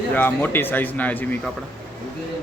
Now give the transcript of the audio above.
આ મોટી સાઈઝના જીમી કાપડા.